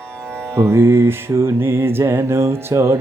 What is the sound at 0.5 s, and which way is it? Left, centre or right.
Music, right.